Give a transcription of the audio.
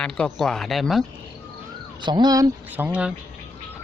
านกว่าๆได้มั้ง สองงานสองงาน